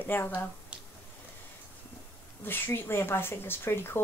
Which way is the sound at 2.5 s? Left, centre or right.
Left.